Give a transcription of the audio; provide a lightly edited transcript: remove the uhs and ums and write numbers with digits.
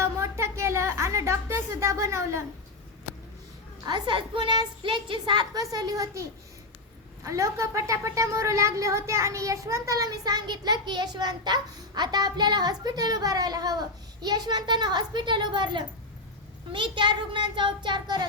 मोठं केलं आणि डॉक्टरसुद्धा बनवलं. असंच पुण्यात प्लेगची साथ पसरली होती. लोक पटापटा मरू लागले होते आणि यशवंताला मी सांगितलं की यशवंता, आता आपल्याला हॉस्पिटल उभारायला हवं. यशवंतानं हॉस्पिटल उभारलं. मी त्या रुग्णांचा उपचार करत.